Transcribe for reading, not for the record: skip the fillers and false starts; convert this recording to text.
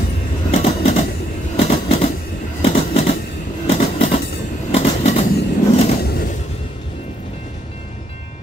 (no speech)